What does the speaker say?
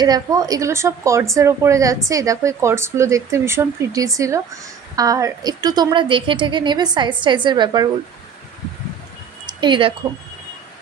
দেখো, এগুলো সব কর্ডসের ওপরে যাচ্ছে। এই দেখো, এই কর্ডসগুলো দেখতে ভীষণ প্রিটি ছিল। আর একটু তোমরা দেখে টেকে নেবে সাইজ টাইজের ব্যাপারগুলো। এই দেখো।